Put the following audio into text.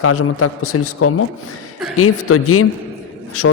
Скажімо так по-сільському. І тоді, що